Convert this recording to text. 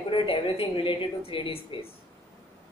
Calculate everything related to 3D space.